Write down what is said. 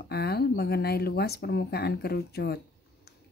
Soal mengenai luas permukaan kerucut.